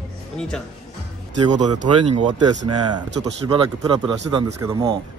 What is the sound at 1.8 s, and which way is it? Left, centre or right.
Speech, centre.